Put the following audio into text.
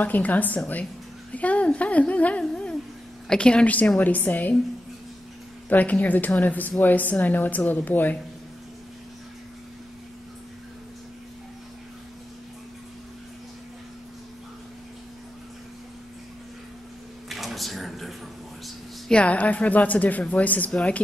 Talking constantly. I can't understand what he's saying, but I can hear the tone of his voice, and I know it's a little boy. I was hearing different voices. Yeah, I've heard lots of different voices, but I keep